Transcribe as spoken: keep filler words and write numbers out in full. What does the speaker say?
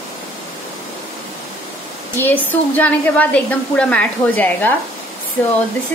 ये सूख जाने के बाद एकदम पूरा मैट हो जाएगा। So this.